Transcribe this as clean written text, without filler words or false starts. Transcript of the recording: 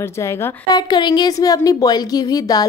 जाएगा। ऐड करेंगे इसमें अपनी बॉईल की हुई दाल।